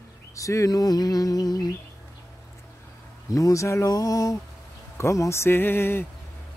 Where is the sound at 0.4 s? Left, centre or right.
Left.